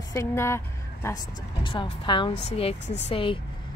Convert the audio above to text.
Thing there, that's £12. So yeah, you can see.